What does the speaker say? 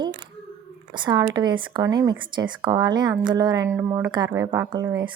Salt వేసుకొని mix చేసుకోవాలి. అందులో 2-3 కరివేపాకులు వేసుకొని.